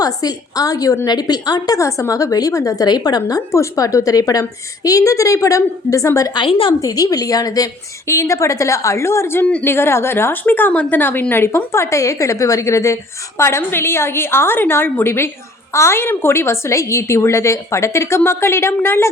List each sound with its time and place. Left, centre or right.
0.0 s a woman's voice: left
3.5 s a woman's voice: left
6.8 s a woman's voice: left
8.0 s a woman's voice: left
11.0 s a woman's voice: left